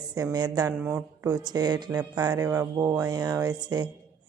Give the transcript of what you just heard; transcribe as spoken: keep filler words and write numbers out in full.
છે. મેદાન મોટું છે એટલે પારેવા બહુ અહીંયા આવે છે.